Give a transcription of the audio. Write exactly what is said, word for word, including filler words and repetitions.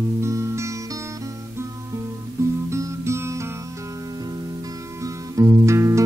(no speech)